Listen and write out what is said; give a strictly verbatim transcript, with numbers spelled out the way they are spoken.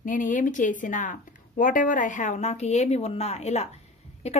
నేను ఏమి చేసినా, what ever I have, నాకు ఏమి ఉన్నా, ఇలా. ఇక్కడ.